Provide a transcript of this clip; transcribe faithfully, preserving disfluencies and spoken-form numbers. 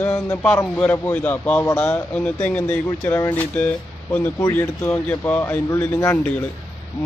ഒന്ന് പറമ്പ് വരെ പോയതാ. അപ്പോൾ അവിടെ ഒന്ന് തെങ്ങും തൈ കുഴിച്ചിടാൻ വേണ്ടിയിട്ട് ഒന്ന് കുഴിയെടുത്ത് നോക്കിയപ്പോൾ അതിന്റെ ഉള്ളിൽ ഞണ്ടുകൾ.